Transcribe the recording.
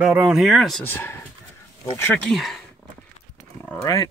Belt on here. This is a little tricky. All right.